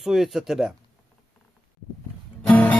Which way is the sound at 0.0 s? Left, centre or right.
Centre.